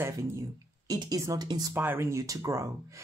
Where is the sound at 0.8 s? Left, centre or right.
Right.